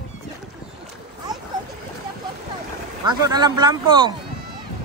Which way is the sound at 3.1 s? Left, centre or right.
Centre.